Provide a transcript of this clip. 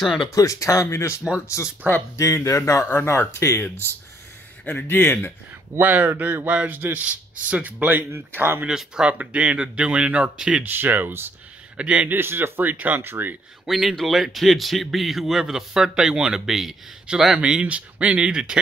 Trying to push communist Marxist propaganda on our kids. And again, why is this such blatant communist propaganda doing in our kids' shows? Again, this is a free country. We need to let kids be whoever the fuck they want to be. So that means we need to